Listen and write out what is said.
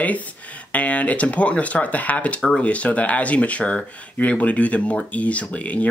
And it's important to start the habits early so that as you mature, you're able to do them more easily and you're